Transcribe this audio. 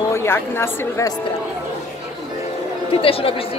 Jak na Sylwestra. Ty też robisz zdjęcia?